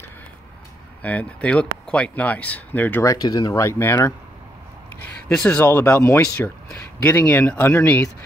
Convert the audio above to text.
And they look quite nice. They're directed in the right manner. This is all about moisture getting in underneath.